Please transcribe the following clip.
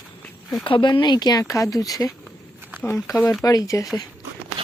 ખબર નહીં ક્યાં ખાધું છે, પણ ખબર પડી જશે.